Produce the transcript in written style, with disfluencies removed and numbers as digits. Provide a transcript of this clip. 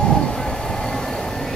(no speech)